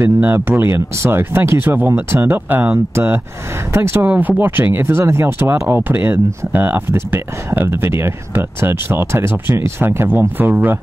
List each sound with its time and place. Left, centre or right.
0.0 s speech: right